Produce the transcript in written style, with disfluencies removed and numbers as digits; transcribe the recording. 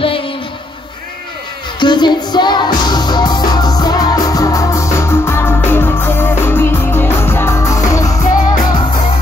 Blame. 'Cause it's sabotage. I don't feel like really this time. It's.